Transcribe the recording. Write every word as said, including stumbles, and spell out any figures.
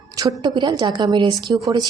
ছোট্ট বিড়াল যাকে আমি রেস্কিউ করেছি।